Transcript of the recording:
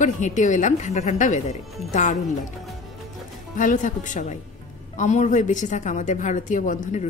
হেঁটেও এলাম ঠান্ডা ঠান্ডা ওয়েদারে, দারুণ লাগলো। ভালো থাকুক সবাই, অমর হয়ে বেঁচে থাক আমাদের ভারতীয় বন্ধনের।